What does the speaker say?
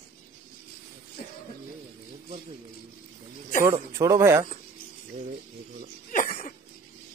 छोड़ो छोड़ो भैया।